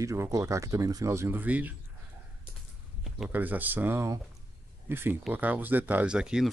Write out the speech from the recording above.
Vou colocar aqui também no finalzinho do vídeo. Localização, enfim, colocar os detalhes aqui no